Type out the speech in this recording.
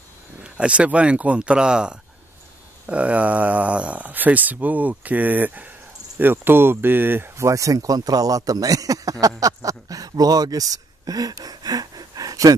Aí você vai encontrar Facebook, YouTube, vai se encontrar lá também. Blogs. Gente,